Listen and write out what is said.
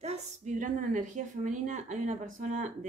Estás vibrando una energía femenina, hay una persona de